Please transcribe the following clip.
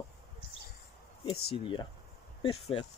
E si tira. Perfetto.